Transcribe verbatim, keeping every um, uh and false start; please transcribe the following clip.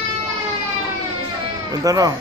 Punta no.